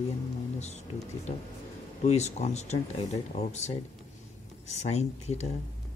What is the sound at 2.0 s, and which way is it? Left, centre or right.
Speech, left.